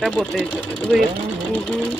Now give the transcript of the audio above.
Работает. Вы... Да. Угу.